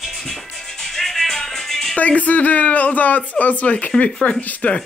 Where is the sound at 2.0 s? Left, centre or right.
Left.